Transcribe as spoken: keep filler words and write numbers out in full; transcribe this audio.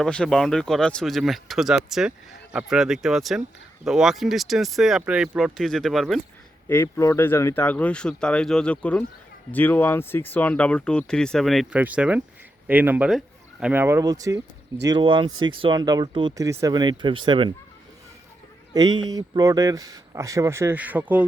চারপাশে বাউন্ডারি করা আছে, ওই যে মেট্রো যাচ্ছে আপনারা দেখতে পাচ্ছেন। তো ওয়াকিং ডিস্টেন্সে আপনারা এই প্লট থেকে যেতে পারবেন। এই প্লটে যারা নিতে আগ্রহী শুধু তারাই যোগাযোগ করুন zero one six one double two three seven eight five seven এই নাম্বারে। আমি আবারও বলছি zero one six one double two three seven eight five seven. এই প্লটের আশেপাশে সকল।